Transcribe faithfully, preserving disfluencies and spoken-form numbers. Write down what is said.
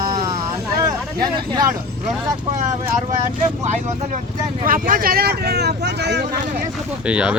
అంటే నేను ఇన్నాడు రెండు లక్షల అరవై అంటే ఐదు వందలు వస్తే నేను ఈ యాభై.